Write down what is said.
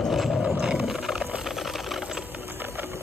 (no speech)